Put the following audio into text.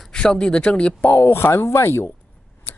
上帝的真理包含万有。